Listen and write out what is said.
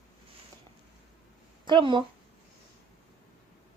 그럼 뭐.